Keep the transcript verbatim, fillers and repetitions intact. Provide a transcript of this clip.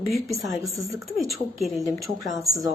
Büyük bir saygısızlıktı ve çok gerildim, çok rahatsız oldum.